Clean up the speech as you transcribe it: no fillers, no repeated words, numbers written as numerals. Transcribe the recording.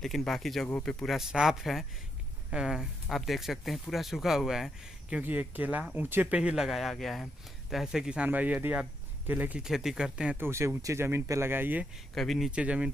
लेकिन बाकी जगहों पे पूरा साफ है। आप देख सकते हैं पूरा सूखा हुआ है, क्योंकि ये केला ऊंचे पे ही लगाया गया है। तो ऐसे किसान भाई, यदि आप केले की खेती करते हैं तो उसे ऊंचे ज़मीन पे लगाइए, कभी नीचे ज़मीन।